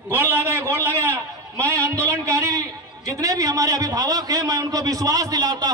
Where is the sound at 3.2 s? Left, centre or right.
Right.